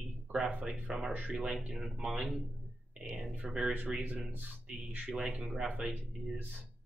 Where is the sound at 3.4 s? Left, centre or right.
Centre.